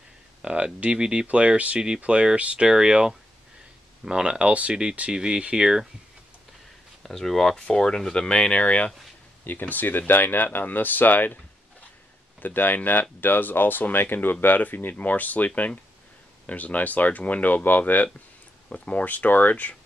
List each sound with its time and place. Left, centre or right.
0.4 s a sound: right
0.9 s speech: centre
7.0 s speech: centre; by 8.9 s left
9.4 s speech: left
12.4 s speech: left